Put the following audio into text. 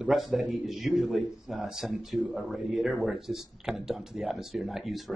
The rest of that heat is usually sent to a radiator where it's just kind of dumped to the atmosphere, not used for